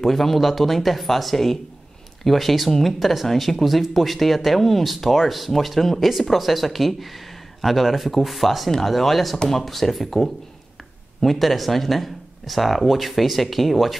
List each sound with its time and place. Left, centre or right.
0.0 s speech: centre